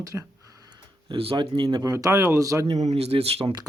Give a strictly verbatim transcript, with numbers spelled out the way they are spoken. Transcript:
Задній не пам'ятаю, але задньому, мені здається, що там така.